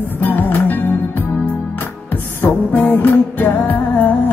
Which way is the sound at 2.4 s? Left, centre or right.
Left.